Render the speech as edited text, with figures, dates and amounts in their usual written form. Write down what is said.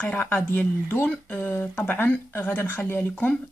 قراءة ديال اللدون طبعا غادا نخليها لكم.